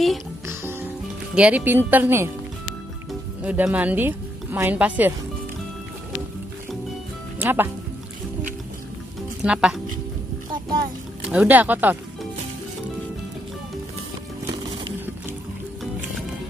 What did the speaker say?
Gary pinter nih. Udah mandi, main pasir. Kenapa? Kenapa? Kotor. Udah kotor.